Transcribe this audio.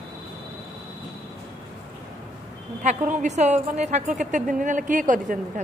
ଠାକୁରଙ୍କ ବିଷୟ ମାନେ ଠାକୁର କେତେ ଦିନ ହେଲା କିଏ କରିଛନ୍ତି?